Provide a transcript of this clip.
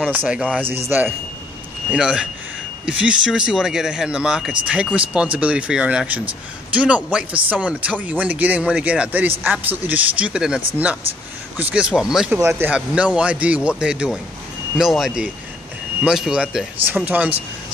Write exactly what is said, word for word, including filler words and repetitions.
Want to say, guys, is that, you know, if you seriously want to get ahead in the markets, take responsibility for your own actions. Do not wait for someone to tell you when to get in, when to get out. That is absolutely just stupid and it's nuts. Because guess what? Most people out there have no idea what they're doing. No idea. Most people out there. Sometimes